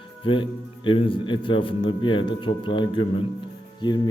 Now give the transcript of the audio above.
Ve evinizin etrafında bir yerde toprağa gömün. 20.